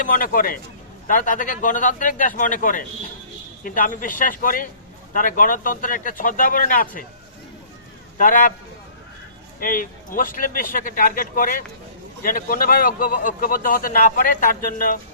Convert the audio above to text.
মনে করে, তারা তাদেরকে গণতান্ত্রিক দেশ মনে করে, কিন্তু আমি বিশ্বাস করি তারা গণতন্ত্রের একটা ছদ্মাবরণে আছে। তারা এই মুসলিম বিশ্বকে টার্গেট করে যেন কোনোভাবে ঐক্যবদ্ধ হতে না পারে, তার জন্য।